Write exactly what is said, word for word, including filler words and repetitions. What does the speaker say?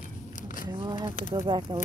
Okay, well, I have to go back and